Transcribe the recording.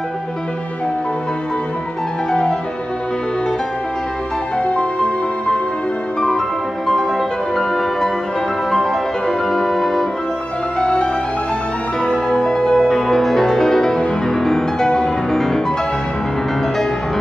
(no speech)